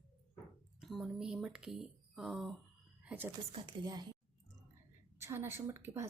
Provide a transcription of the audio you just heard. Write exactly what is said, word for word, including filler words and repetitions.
म्हणून मी ही मटकी ह्याच्यातच घातलेली आहे. छान अशी मटकी भाज.